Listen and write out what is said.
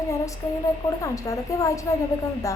ഞാൻ screen record കാണിച്ചിട്ട് അതൊക്കെ വായിച്ച് കഴിഞ്ഞപ്പോഴേക്കും എന്താ.